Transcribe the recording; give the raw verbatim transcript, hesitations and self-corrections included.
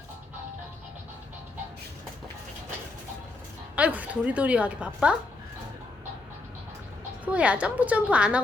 아이고, 도리도리 하기 바빠? 소혜야, 점프 점프 안 하고.